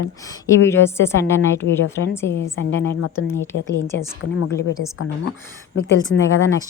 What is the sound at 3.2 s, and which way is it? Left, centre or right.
Speech, centre.